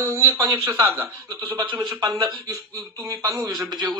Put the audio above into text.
Niech pan nie przesadza. No to zobaczymy, czy pan, już tu mi pan mówi, że będzie.